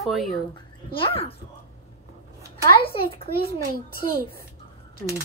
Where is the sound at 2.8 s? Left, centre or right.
Left.